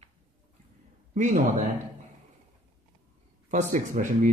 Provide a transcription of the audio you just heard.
We know that first expression we